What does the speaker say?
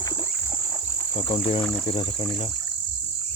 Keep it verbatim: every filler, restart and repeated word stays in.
Kakaunti lang natira sa kanila.